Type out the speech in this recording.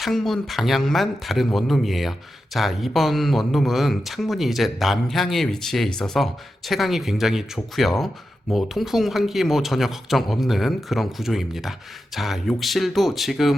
창문 방향만 다른 원룸이에요. 자, 이번 원룸은 창문이 이제 남향에 위치해 있어서 채광이 굉장히 좋고요. 뭐 통풍 환기 뭐 전혀 걱정 없는 그런 구조입니다. 자, 욕실도 지금